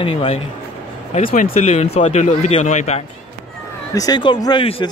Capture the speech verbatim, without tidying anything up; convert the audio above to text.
Anyway, I just went to the loo and thought I'd do a little video on the way back. They said they've got roses.